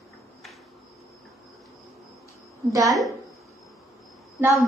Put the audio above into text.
Done. Now